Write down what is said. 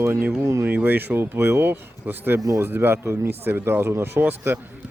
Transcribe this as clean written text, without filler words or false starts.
Нівуну і вийшов у плей-офф, застрибнуло з 9-го місця відразу на 6.